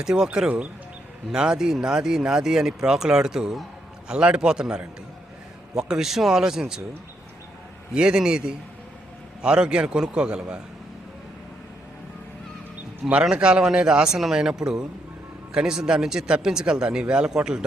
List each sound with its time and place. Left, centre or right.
0.0 s speech: centre
7.9 s speech: centre
13.2 s speech: centre